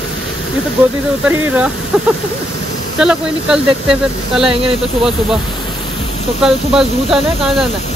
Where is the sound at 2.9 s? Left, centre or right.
Centre.